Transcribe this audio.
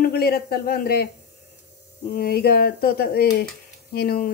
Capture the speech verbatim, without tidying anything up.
ಹಣ್ಣುಗಳಿರತ್ತಲ್ವ, ಅಂದರೆ ಈಗ ತೋತ ಏನು.